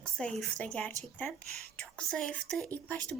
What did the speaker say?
Zayıftı gerçekten. Çok zayıftı. İlk başta.